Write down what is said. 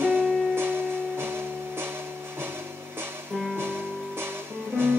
(no speech)